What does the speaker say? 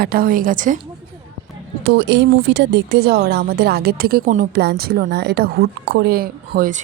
কাটা হয়ে গেছে। তো এই মুভিটা দেখতে যাওয়ার আমাদের আগের থেকে কোনো প্ল্যান ছিল না, এটা হুট করে হয়েছে।